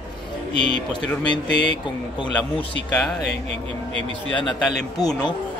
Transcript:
Y posteriormente con la música en mi ciudad natal, en Puno.